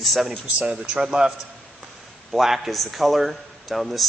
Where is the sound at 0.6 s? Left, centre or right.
Right.